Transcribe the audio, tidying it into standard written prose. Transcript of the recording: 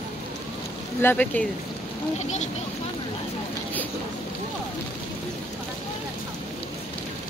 Lapit kayo.